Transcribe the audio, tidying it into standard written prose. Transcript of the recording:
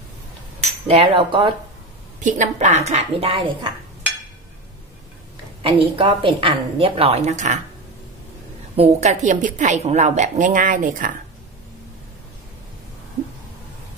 แล้วเราก็ พริกน้ำปลาขาดไม่ได้เลยค่ะ อันนี้ก็เป็นอันเรียบร้อยนะคะ หมูกระเทียมพริกไทยของเราแบบง่ายๆเลยค่ะ